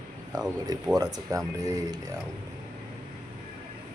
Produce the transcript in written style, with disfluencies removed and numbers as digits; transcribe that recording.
अवघड आहे पोराचं काम रे, लय अवघड आहे.